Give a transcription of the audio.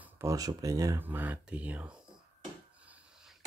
Power supply-nya mati ya.